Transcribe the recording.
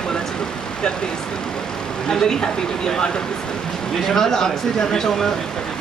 बोला चलो करते हैं इस फिल्म को। I am very happy to be a part of this film. Nehal, आपसे जानना चाहूँगा।